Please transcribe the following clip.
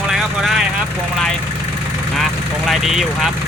มาลัยก็พอได้นะครับพวงมาลัย นะพวงมาลัยดีอยู่ครับ